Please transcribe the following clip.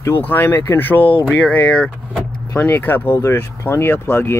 Dual climate control, rear air, plenty of cup holders, plenty of plug-in.